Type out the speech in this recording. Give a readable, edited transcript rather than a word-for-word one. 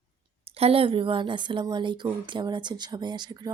Hello everyone, আসসালামু আলাইকুম। কেমন আছেন সবাই? আশা করি।